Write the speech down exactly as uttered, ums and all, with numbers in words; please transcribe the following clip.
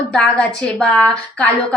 দাগ আছে বা কালো।